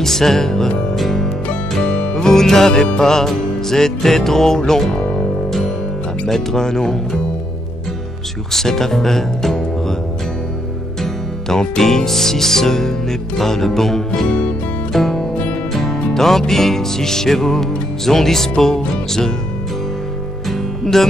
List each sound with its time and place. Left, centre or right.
0.0 s music: centre
0.9 s music: centre
1.9 s music: left
6.2 s music: centre
8.5 s music: centre
11.0 s music: centre
20.4 s music: centre